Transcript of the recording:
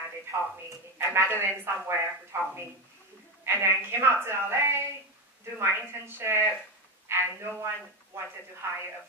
They taught me, and Madeline somewhere who taught me. And then came out to LA, do my internship, and no one wanted to hire a